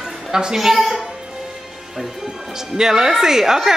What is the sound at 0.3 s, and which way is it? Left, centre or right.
Speech, centre.